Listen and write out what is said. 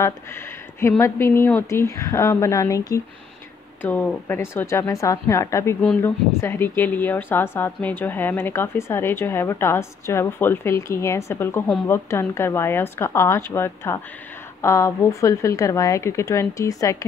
साथ हिम्मत भी नहीं होती बनाने की। तो मैंने सोचा मैं साथ में आटा भी गूंद लूँ सहरी के लिए, और साथ साथ में जो है मैंने काफ़ी सारे जो है वो टास्क जो है वो फुलफ़िल किए हैं। सिबल को होमवर्क डन करवाया, उसका आर्ट वर्क था वो फुलफ़िल करवाया, क्योंकि 22।